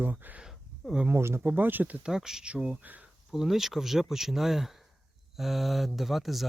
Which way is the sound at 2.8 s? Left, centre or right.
Right.